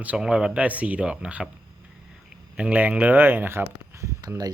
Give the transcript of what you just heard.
200 วัตต์ได้ 4 ดอกนะครับ แรงๆเลยนะครับท่านใด